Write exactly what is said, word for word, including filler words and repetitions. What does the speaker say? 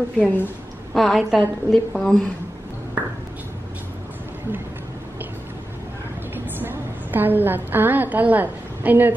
Perfume. Ah, I thought lip balm. You can smell it. Dalat. Ah, Dalat. I know.